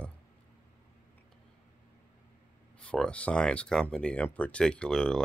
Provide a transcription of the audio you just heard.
For a science company in particular,